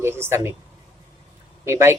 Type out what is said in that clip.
Sistemik. Lebih baik.